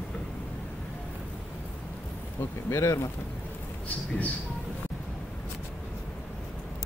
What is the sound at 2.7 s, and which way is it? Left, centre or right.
Speech, left.